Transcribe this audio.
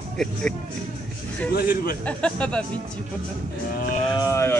Pavhidhiyo.